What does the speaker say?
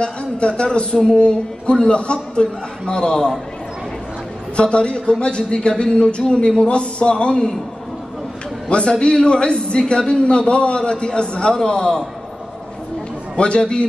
أنت ترسم كل خط أحمرا، فطريق مجدك بالنجوم مرصع، وسبيل عزك بالنضارة أزهرا، وجبين.